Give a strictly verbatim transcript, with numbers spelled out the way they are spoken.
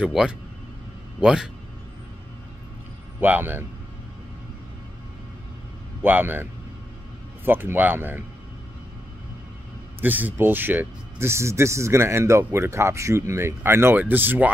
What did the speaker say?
What? What? Wow, man. Wow, man. Fucking wow, man. This is bullshit. This is this is gonna end up with a cop shooting me. I know it. This is why.